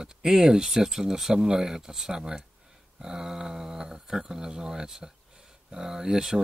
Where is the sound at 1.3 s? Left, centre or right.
Centre.